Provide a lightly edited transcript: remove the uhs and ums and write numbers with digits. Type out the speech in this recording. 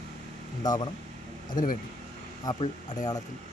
ഉണ്ടാവണം. അതിനുവേണ്ടി ആപ്പിൾ അടയാളത്തിൽ.